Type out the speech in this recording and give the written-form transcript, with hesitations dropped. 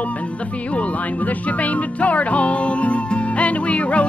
Opened the fuel line with a ship aimed toward home, and we rode.